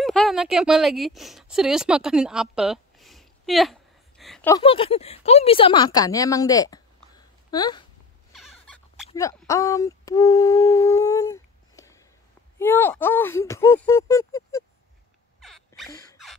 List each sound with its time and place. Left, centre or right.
0.0 s speech: centre
4.6 s speech: centre
8.4 s fowl: centre
9.1 s speech: centre
15.4 s a sound: centre